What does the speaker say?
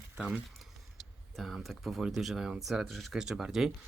Tam, tak powoli dojrzewający, ale troszeczkę jeszcze bardziej.